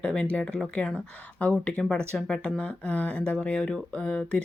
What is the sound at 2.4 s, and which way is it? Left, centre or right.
Speech, centre.